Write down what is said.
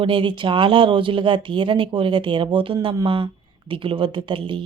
అనేది చాలా రోజులుగా తీరని కోరిక తీరబోతుందమ్మా. దిగులు వద్దు తల్లి.